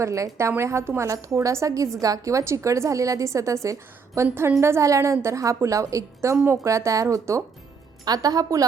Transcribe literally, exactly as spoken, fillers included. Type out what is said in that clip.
आहे, त्यामुळे हा तुम्हाला थोडासा गिजगा किंवा चिकट झालेला दिसत असेल, पण थंड झाल्यानंतर हा पुलाव एकदम मोकळा तयार होतो. आता हा पुलाव.